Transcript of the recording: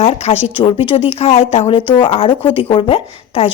আর খাসির চর্বি যদি খায় তাহলে তো আরও ক্ষতি করবে, তাই।